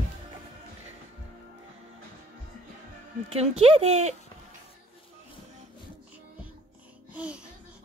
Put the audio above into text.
Come get it.